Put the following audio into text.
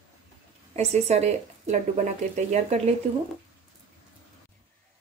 ऐसे सारे लड्डू बना के तैयार कर लेती हूँ।